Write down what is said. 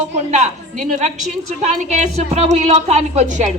కుండా నిన్ను రక్షించటానికి యేసు ప్రభు ఈ లోకానికి వచ్చాడు.